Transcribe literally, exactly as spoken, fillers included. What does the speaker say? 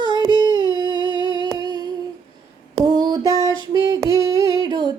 উদাস মেঘের।